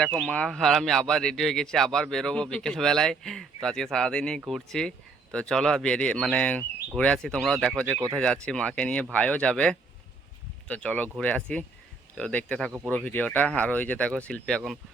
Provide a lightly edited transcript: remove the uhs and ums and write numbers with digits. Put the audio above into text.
দেখো মা আর আমি আবার রেডি হয়ে গেছি, আবার বেরোবো বিকেলবেলায়। তো আজকে সারাদিনই ঘুরছি। তো চলো বেরিয়ে মানে ঘুরে আসি, তোমরাও দেখো যে কোথায় যাচ্ছি, মাকে নিয়ে ভাইও যাবে। তো চলো ঘুরে আসি, তো দেখতে থাকো পুরো ভিডিওটা। আর ওই যে দেখো শিল্পী এখন।